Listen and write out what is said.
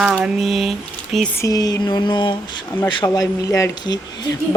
আমি, পিসি, নোনো, আমরা সবাই মিলে আর কি।